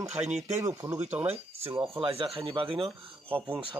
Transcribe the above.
Thaini teibo phunugwi tongnai, chwng okholaijak haini bagwino hopung.